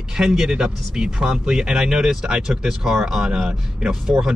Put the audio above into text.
Can get it up to speed promptly. And I noticed I took this car on a, 400